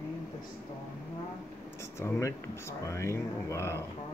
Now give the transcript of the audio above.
The stomach. Stomach, spine, wow.